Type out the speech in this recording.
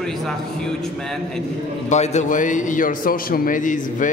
Is a huge man. And by the way, your social media is very